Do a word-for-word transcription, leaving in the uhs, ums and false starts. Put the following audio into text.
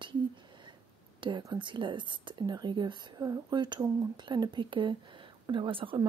Der Concealer ist in der Regel für Rötungen und kleine Pickel oder was auch immer.